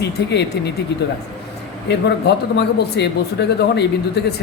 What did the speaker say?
C থেকে এতে নিতে কৃত কাজ। এরপরে ঘতে তোমাকে বলছে, বস্তুটাকে যখন এই বিন্দু থেকে ছেড়ে